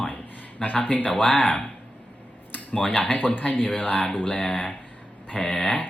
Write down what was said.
อยนะครับ เพียงแต่ว่า หมออยากให้คนไข้มีเวลาดูแล แผล